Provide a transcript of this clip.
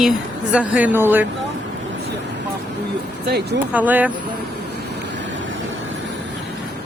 Загинули. Але.